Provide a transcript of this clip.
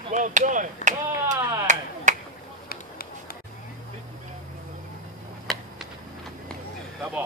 Well done. 5. That ball.